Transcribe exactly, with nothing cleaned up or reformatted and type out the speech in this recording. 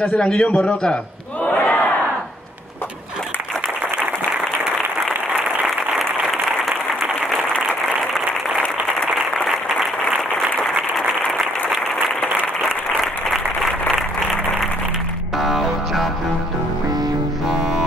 Langileon borroka. Gora!